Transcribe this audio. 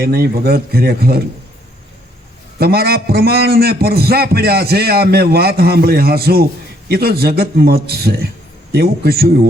નહીં ભગત, ખરેખર તમારા પ્રમાણને પરસા પડ્યા છે. આ મેં વાત સાંભળી હાસુ, એ તો જગત મત છે, એવું કશું.